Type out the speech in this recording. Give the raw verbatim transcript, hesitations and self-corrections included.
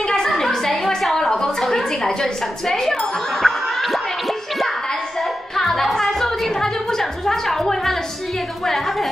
应该是女生，因为像我老公从一进来就很想出去。没有啊，等一下，男生塔罗牌说不定他就不想出去，他想要为他的事业跟未来，他可能。